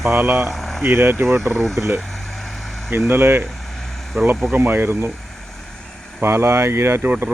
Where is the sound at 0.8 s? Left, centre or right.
Right.